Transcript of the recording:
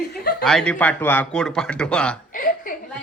ID पाठवा, code पाठवा.